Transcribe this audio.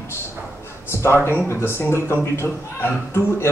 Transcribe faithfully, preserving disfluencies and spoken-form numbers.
Starting with a single computer and two.